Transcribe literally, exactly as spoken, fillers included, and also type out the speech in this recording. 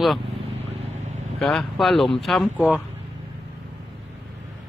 Gaax fav lomc camv gorx.